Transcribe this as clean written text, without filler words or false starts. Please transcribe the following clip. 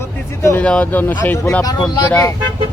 তুলে দেওয়ার জন্য সেই গোলাপ ফুল যেটা।